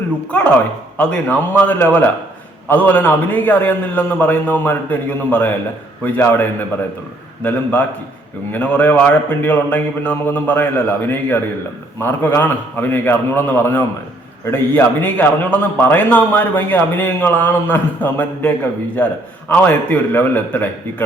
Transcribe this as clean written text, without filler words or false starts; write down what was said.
ലുക്കാടാ അത് നമ്മത് ലെവലാ. അതുപോലെ തന്നെ അഭിനയിക്കാൻ അറിയുന്നില്ലെന്ന് പറയുന്നവന്മാരിട്ട് എനിക്കൊന്നും പറയാനില്ല, പോയി അവിടെ എന്നേ പറയത്തുള്ളൂ. എന്തായാലും ബാക്കി ഇങ്ങനെ കുറേ വാഴപ്പിണ്ടികളുണ്ടെങ്കിൽ പിന്നെ നമുക്കൊന്നും പറയാനില്ലല്ലോ, അഭിനയിക്കാൻ അറിയില്ലെന്ന്. മാർക്കോ കാണും അഭിനയിക്കാൻ അറിഞ്ഞൂടെന്ന് പറഞ്ഞവന്മാർ. എടാ ഈ അഭിനയിക്കാൻ അറിഞ്ഞൂടെന്ന് പറയുന്നവന്മാർ ഭയങ്കര അഭിനയങ്ങളാണെന്നാണ് അവന്റെയൊക്കെ വിചാരം. അവൻ എത്തിയ ഒരു ലെവലിൽ എത്തടേ ഈ.